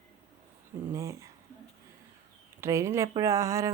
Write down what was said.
പിന്നെ ട്രെയിനിലെപ്പോഴും ആഹാരം.